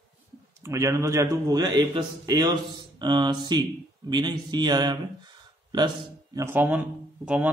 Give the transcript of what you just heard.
Z1 plus Z2 हो गया ए plus ए और सी, बी नहीं सी आ रहा है यहाँ पे, प्लस यहाँ कॉमन।